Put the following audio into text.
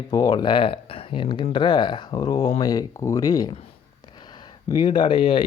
போல என்கின்ற ஒரு உவமையை கூறி, வீடடைய.